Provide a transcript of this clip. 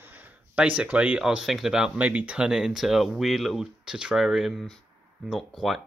Basically, I was thinking about maybe turning it into a weird little terrarium, not quite.